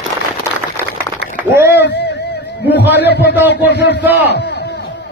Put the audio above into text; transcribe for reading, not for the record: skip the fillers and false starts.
اوس مخالف دا کوشش دا.